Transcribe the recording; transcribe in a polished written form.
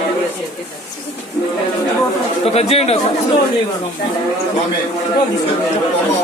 Touch చేయండి. స్వామి.